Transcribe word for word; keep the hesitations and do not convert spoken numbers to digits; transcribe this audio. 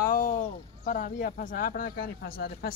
आओ पर अभी फंसा अपना का नहीं फंसा।